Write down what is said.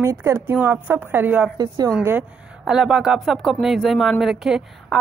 उम्मीद करती हूँ आप सब खैर आफ़ियत से होंगे। अल्लाह पाक आप सबको अपने हिफ्ज़ ईमान में रखे।